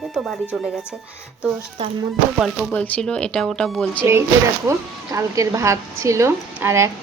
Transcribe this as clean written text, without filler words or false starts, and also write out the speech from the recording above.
তো বাড়ি চলে গেছে। তো তার মধ্যে গল্প বলছিল, এটা ওটা বলছিল। এই যে দেখো কালকের ভাত ছিল আর এক।